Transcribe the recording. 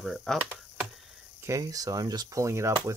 Up. Okay, so I'm just pulling it up with